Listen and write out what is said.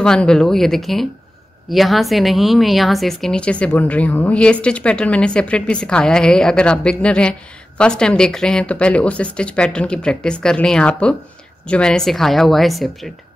One below, ये देखें यहाँ से नहीं, मैं यहाँ से इसके नीचे से बुन रही हूँ। ये स्टिच पैटर्न मैंने सेपरेट भी सिखाया है, अगर आप बिगनर हैं, फर्स्ट टाइम देख रहे हैं तो पहले उस स्टिच पैटर्न की प्रैक्टिस कर लें आप, जो मैंने सिखाया हुआ है सेपरेट।